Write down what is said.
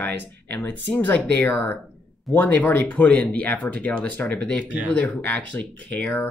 And it seems like they are, one, they've already put in the effort to get all this started, but they have people there who actually care.